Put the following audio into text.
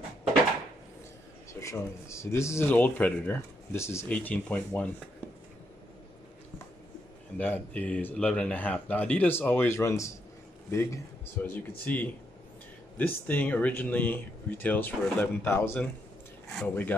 So showing this. So this is his old Predator. This is 18.1. And that is 11.5. Now Adidas always runs big. So as you can see, this thing originally retails for 11,000. But we got